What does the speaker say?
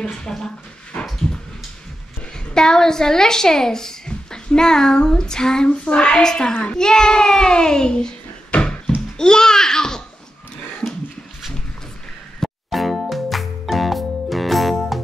That was delicious. Now, time for Easter hunt. Yay! Yay!